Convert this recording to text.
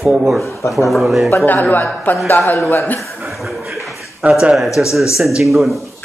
Foreword。 Pendahuluan, pendahuluan. 啊，再来就是圣经论。